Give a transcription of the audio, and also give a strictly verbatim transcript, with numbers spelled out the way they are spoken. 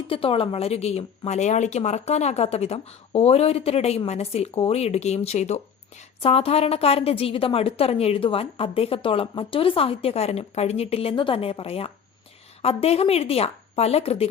സാഹിത്യത്തോളം വളരുകയും മലയാളിക്ക് മറക്കാനാകാത്ത വിധം ഓരോരുത്തരുടെയും മനസ്സിൽ കോറിയിടുകയും ചെയ്തു. സാധാരണക്കാരന്റെ ജീവിതം അടുത്തറിഞ്ഞെഴുതുവാൻ അദ്ദേഹത്തോളം മറ്റൊരു സാഹിത്യകാരനും കഴിഞ്ഞിട്ടില്ലെന്നു തന്നെ പറയാം. അദ്ദേഹം എഴുതിയ പല കൃതികളും.